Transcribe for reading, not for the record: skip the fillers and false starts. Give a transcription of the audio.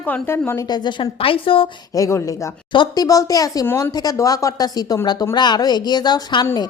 Content monetization পাইছো এগুর লিগা। সত্যি বলতে আছি, মন থেকে দোয়া করতাছি তোমরা তোমরা আরো এগিয়ে যাও সামনে।